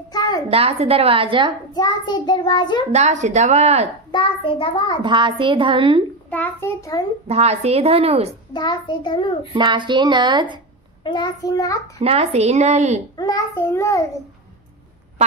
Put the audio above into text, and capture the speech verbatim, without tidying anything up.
स्थान। दा से दरवाजा। जा से दरवाजा। दा से दवात। दा से दवात। धा से धन। धा से धन। धा से धनुष। धा से धनुष। ना से नथ। ना से नाथ। ना से नल। ना से नल।